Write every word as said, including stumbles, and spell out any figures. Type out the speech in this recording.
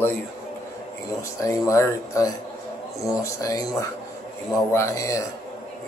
Love you. You know what I'm saying? You my everything. You know what I'm saying? You my, you my right hand.